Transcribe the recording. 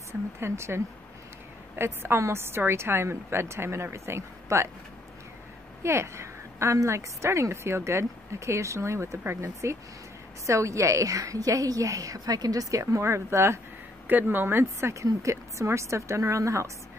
Some attention. It's almost story time and bedtime and everything, but yeah, I'm like starting to feel good occasionally with the pregnancy. So yay, yay, yay. If I can just get more of the good moments, I can get some more stuff done around the house.